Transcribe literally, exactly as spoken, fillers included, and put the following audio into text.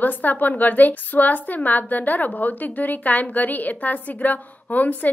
व्यवस्थापन गर्दै स्वास्थ्य मापदण्ड र भौतिक दूरी कायम गरी यथाशीघ्र होम।